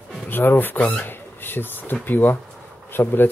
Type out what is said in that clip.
Żarówka mi się stupiła. Trzeba by lecieć.